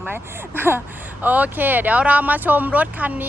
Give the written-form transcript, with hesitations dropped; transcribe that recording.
ไหม โอเค เดี๋ยวเรามาชมรถคันนี้